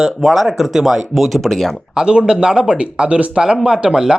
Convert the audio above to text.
വളരെ കൃത്യമായി ബോധ്യപ്പെടുകയാണ്. അതുകൊണ്ട് നടപടി അതൊരു സ്ഥലം മാറ്റമല്ല.